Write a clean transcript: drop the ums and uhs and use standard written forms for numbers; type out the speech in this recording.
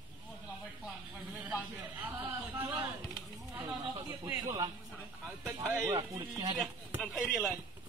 អូច្រឡំไปខ្លាំងไปលេងបាំងទៀត ហើយទឹកហើយ គូនេះឆ្ងាយ 20រៀលហើយ។